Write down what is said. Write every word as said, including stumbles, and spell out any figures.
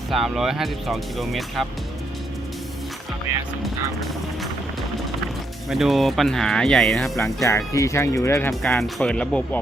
สามร้อยห้าสิบสอง กิโลเมตรครับ แอร์สูงครับ มาดูปัญหาใหญ่นะครับ หลังจากที่ช่างยูได้ทำการเปิดระบบออก